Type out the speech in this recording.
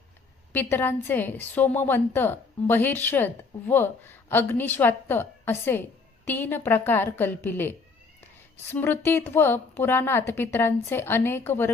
पितरांचे सोमवंत, बहिर्षद व अग्निष्वात्त असे तीन प्रकार कल्पिले. स्मृतीत व पुराणात पितरांचे अनेक वर्ग.